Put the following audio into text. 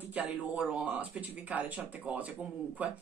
Chiari loro a specificare certe cose comunque.